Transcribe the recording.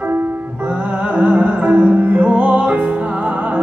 When you're